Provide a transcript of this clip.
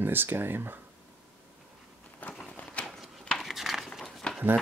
In this game. And